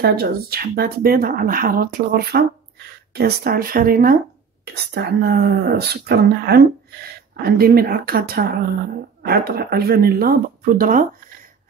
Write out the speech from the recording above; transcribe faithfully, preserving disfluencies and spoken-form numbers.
نحتاج زوج حبات بيض على حرارة الغرفة، كاس تاع الفرينة، كاس تاع سكر ناعم، عندي ملعقة تاع عطر الفانيلا بودرة.